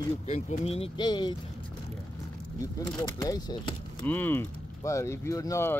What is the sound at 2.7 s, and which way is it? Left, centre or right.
Speech, centre.